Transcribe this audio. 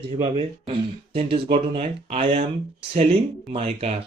যেভাবে সেন্টেন্স গঠন হয়, I am selling my car.